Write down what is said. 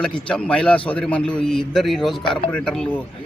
వాళ్ళకి ఇచ్చాం. మహిళా సోదరిమణులు ఈ ఇద్దరు ఈరోజు కార్పొరేటర్లు.